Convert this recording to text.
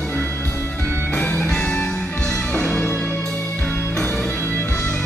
(no speech)